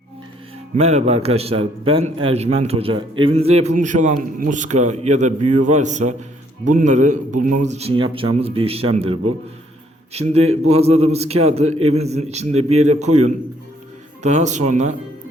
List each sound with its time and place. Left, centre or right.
0.8 s a man's voice: right